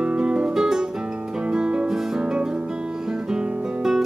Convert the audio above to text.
(no speech)